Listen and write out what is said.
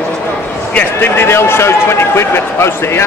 Yes, DVD the whole show's 20 quid, we have to post it here.